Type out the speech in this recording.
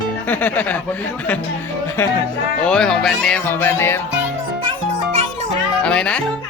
โอ้ยของแบรนด์เนมของแบรนด์เนม อะไรนะ